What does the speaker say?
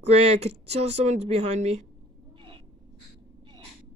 Gray, I could tell someone's behind me.